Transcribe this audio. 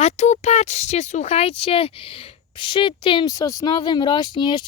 A tu patrzcie, słuchajcie, przy tym sosnowym rośnie jeszcze.